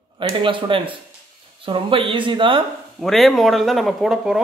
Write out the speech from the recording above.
ரைட்டுங்களா students? So ரொம்ப easy தான், ஒரே மாடல் தான் நம்ம போட போகிறோம்.